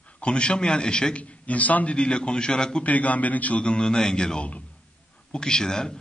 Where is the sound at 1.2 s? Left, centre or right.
Left.